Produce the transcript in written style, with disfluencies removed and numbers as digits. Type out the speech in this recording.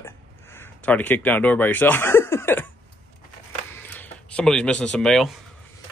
It's hard to kick down a door by yourself. Somebody's missing some mail.